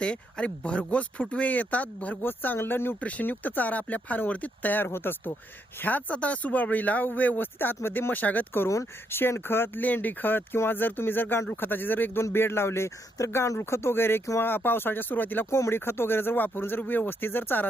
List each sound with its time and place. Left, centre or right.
0.0 s speech: centre; by 2.9 s left
3.0 s speech: left
5.8 s speech: left
9.0 s speech: left
9.8 s speech: left
13.2 s speech: left
13.6 s speech: left
15.4 s speech: left